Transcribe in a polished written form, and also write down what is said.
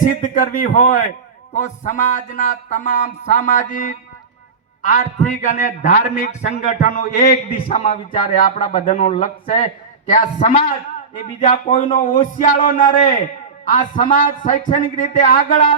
સિદ્ધ કરવી હોય તો સમાજના તમામ સામાજિક, આર્થિક અને ધાર્મિક સંગઠનો એક દિશામાં વિચારે. આપણા બધાનો લક્ષ્ય છે કે આ સમાજ એ બીજા કોઈનો ઓશિયાળો ન રહે, આ સમાજ શૈક્ષણિક રીતે આગળ.